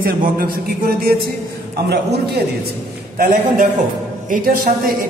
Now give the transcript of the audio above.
এর ভগ্নাংশ কি করে দিয়েছি আমরা? উল্টিয়ে দিয়েছি। তাহলে এখন দেখো, এইটার সাথে।